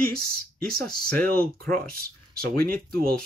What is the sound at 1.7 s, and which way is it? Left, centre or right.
Speech, right.